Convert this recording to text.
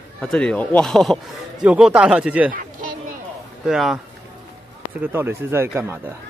它这里有，哇，有够大了，姐姐。对啊，这个到底是在干嘛的？